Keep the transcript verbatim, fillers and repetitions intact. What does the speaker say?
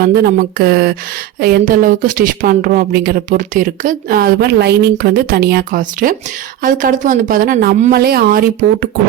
வந்து நமக்கு எந்த அளவுக்கு ஸ்டிச் பண்ணுறோம் அப்படிங்கிறத பொறுத்து இருக்குது. அது மாதிரி லைனிங்க்கு வந்து தனியாக காஸ்ட்டு. அதுக்கு அடுத்து வந்து பார்த்தோன்னா நம்மளே ஆரி போட்டு.